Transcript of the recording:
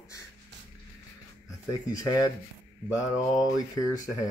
I think he's had about all he cares to have.